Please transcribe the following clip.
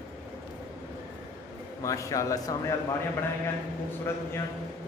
माशाअल्लाह सामने अलमारियां बनाई गई खूबसूरत जियां।